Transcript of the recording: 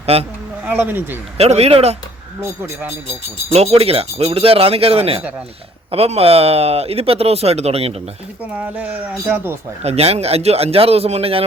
അളവിനും ചെയ്യുന്നു. എവിടെ വീട്? എവിടെ? ബ്ലോക്ക് കൊടി, റാന്നി ബ്ലോക്ക് കൊടി. ബ്ലോക്ക് ഓടിക്കല. അപ്പോൾ ഇവിടുത്തെ റാന്നിക്കാർ തന്നെയാണ്. റാന്നിക്കാർ. അപ്പം ഇതിപ്പോൾ എത്ര ദിവസമായിട്ട് തുടങ്ങിയിട്ടുണ്ട്? ഇതിപ്പോൾ 4-5-ാമത്തെ ദിവസമായി. ഞാൻ 5-6 ദിവസം മുന്നേ ഞാൻ.